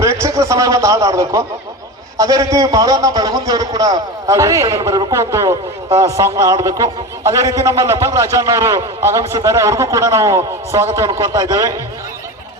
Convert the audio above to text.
ಪ್ರೇಕ್ಷಕರ ಸಲುವಾಗಿ ಒಂದು ಹಾಡು ಹಾಡ್ಬೇಕು. ಅದೇ ರೀತಿ ಬಾಳಣ್ಣ ಬೆಳಗುಂದಿಯವರು ಕೂಡ ಆ ವೇದಿಕೆ ಮೇಲೆ ಬರಬೇಕು, ಒಂದು ಸಾಂಗ್ ನ ಹಾಡ್ಬೇಕು. ಅದೇ ರೀತಿ ನಮ್ಮ ಲಪನ್ ರಾಜಣ್ಣ ಅವರು ಆಗಮಿಸಿದ್ದಾರೆ, ಅವ್ರಿಗೂ ಕೂಡ ನಾವು ಸ್ವಾಗತವನ್ನು ಕೋರ್ತಾ ಇದ್ದೇವೆ.